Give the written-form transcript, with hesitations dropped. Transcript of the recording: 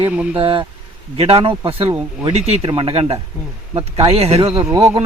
ಮುಂದೆ ಗಿಡನೂ ಫಸಲ್ ಹೊಡಿತೈತ್ರಿ ಮಣ್ಣಗಂಡ. ಮತ್ತು ಕಾಯಿ ಹರಿಯೋದು ರೋಗನು.